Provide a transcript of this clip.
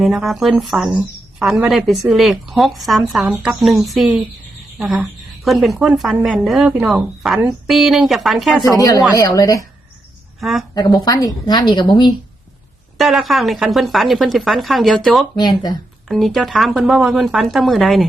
นะคะ เพิ่นฝันว่าได้ไปซื้อเลข 633 กับ 14 นะคะ เพิ่นเป็นคนฝันแม่นเด้อพี่น้อง ฝันปีหนึ่งจะฝันแค่สองงวด แล้วเลยเด้ ฮะ แล้วก็บ่ฝันอีก ถามอีกก็บ่มี แต่ละครั้งนี่คันเพิ่นฝันนี่เพิ่นสิฝันครั้งเดียวจบ แม่นจ้ะ อันนี้เจ้าถามเพิ่นบ่ว่าเพิ่นฝันแต่มื้อใดนี่